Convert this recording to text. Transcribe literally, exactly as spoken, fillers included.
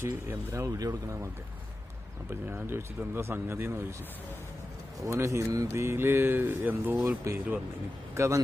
എന്തിനാ വീഡിയോ എടുക്കണമെന്നൊക്കെ. അപ്പം ഞാൻ ചോദിച്ചിട്ട് എന്താ സംഗതി എന്ന് ചോദിച്ചു. ഓന് ഹിന്ദിയിൽ എന്തോ ഒരു പേര് പറഞ്ഞു. എനിക്കതങ്ങ്.